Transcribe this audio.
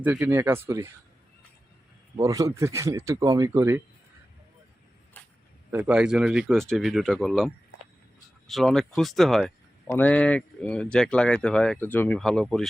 নিয়ে কাজ করি, বড় লোকদেরকে নিয়ে একটু কমই করি। তাই কয়েকজনের রিকোয়েস্টে ভিডিওটা করলাম। আসলে অনেক খুঁজতে হয়, অনেক জ্যাক লাগাইতে হয় একটা জমি ভালো পরিষ্কার।